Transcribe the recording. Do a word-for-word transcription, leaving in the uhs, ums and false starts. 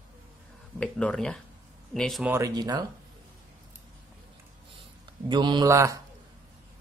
Backdoornya ini semua original. Jumlah.